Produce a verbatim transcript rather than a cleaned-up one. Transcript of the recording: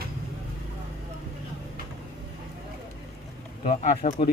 তো আশা করি।